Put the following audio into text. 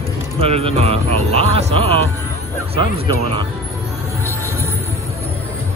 Better than a loss. Uh-oh. Something's going on.